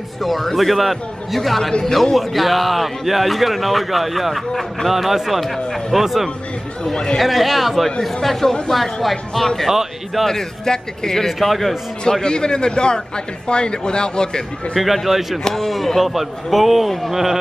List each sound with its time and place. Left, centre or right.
0.2 s a man's voice: centre
1.7 s a man's voice: centre
2.1 s a man's voice: centre
4.5 s a man's voice: centre
4.8 s a man's voice: centre
7.2 s a man's voice: centre
9.7 s a sound: centre
10.2 s a man's voice: centre
11.3 s a man's voice: centre
12.0 s a man's voice: left
14.8 s a man's voice: centre
15.4 s a man's voice: centre